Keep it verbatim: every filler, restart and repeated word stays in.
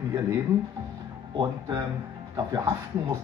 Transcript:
Ihr Leben und ähm, dafür haften muss.